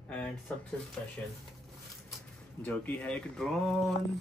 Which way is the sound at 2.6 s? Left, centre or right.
Centre.